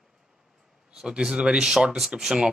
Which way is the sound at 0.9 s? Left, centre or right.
Centre.